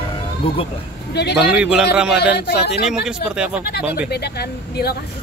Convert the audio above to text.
Gugup lah. Bang Bi, bulan Ramadan saat ini mungkin seperti apa, Bang Bi? Berbeda kan di lokasi.